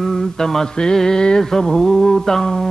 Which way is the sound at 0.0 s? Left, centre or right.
Centre.